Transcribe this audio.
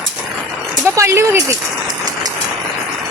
बघ, पडली बघ किती.